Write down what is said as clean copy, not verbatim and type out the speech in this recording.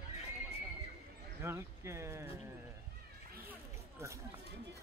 10개.